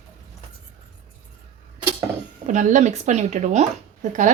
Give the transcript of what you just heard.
இப்போ நல்லா மிக்ஸ் பண்ணி விட்டுடுவோம். இது கலர்.